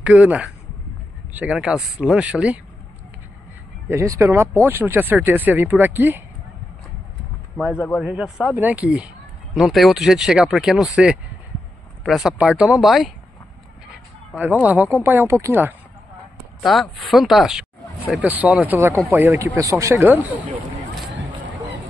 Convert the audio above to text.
Bacana. Chegando aquelas lanchas ali. E a gente esperou na ponte, não tinha certeza se ia vir por aqui. Mas agora a gente já sabe, né, que não tem outro jeito de chegar por aqui a não ser por essa parte do Amambai. Mas vamos lá, vamos acompanhar um pouquinho lá. Tá fantástico. Isso aí, pessoal, nós estamos acompanhando aqui o pessoal chegando.